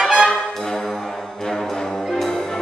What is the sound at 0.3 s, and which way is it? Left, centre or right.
Brass instrument, centre.